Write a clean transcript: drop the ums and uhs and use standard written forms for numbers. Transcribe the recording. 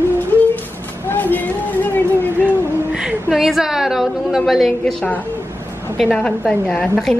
Nung isang araw, nung namalengke siya, ang kinakanta niya, na